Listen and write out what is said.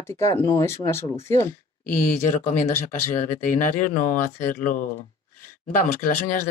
No es una solución. Y yo recomiendo si acaso ir al veterinario, no hacerlo. Vamos, que las uñas de